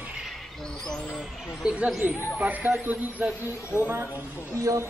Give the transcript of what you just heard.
Et Xavier. Pascal, Tony, Xavier, Romain, Guillaume.